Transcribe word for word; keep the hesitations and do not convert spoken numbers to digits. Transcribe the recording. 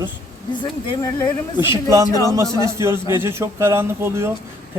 Bizim demirlerimizi bile çaldılar Işıklandırılmasını istiyoruz. Gece çok karanlık oluyor.